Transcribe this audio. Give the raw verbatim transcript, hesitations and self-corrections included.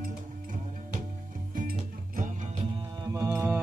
Rama Rama.